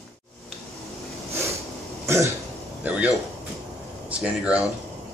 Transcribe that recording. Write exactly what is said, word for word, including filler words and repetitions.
There we go. Scandi ground.